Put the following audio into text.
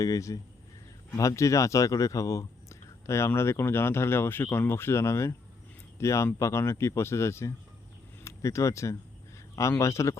গেছে। ভাবছি যে আচার করে খাবো। তাই আপনাদের কোনো জানা থাকলে অবশ্যই কমেন্ট বক্সে জানাবেন যে আম পাকানোর কী প্রসেস আছে। দেখতে পাচ্ছেন আম গাছ তাহলে।